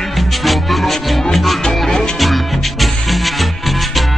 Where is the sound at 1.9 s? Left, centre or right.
Centre.